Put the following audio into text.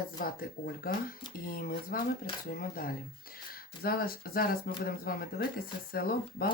Звати Ольга, і ми з вами працюємо далі. Зараз ми будемо з вами дивитися село.